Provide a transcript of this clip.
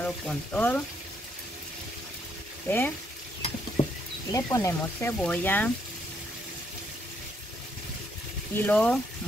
Con todo. ¿Ve? Le ponemos cebolla y lo